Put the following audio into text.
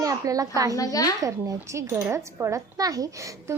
आपल्याला काहीही करण्याची गरज पडत नाही.